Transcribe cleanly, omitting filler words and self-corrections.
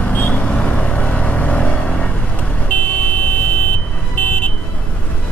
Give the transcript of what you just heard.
(no speech)